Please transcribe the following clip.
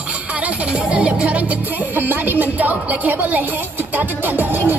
알아서 매달려 벼랑 끝에 한마디만 또 like 해볼래 해. 그 따뜻한 떨림이.